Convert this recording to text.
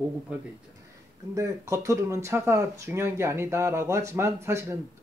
고급화돼 있잖아요. 근데 겉으로는 차가 중요한 게 아니다라고 하지만 사실은.